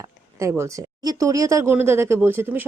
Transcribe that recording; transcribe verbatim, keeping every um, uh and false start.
তাই বলছে। তরিও তার গনু দাদাকে বলছে, তুমি।